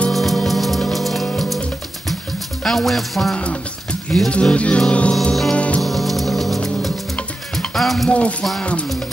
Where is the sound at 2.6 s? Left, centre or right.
Centre.